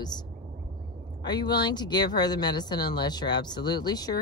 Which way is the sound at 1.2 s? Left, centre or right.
Centre.